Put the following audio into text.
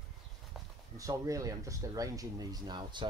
And so really I'm just arranging these now to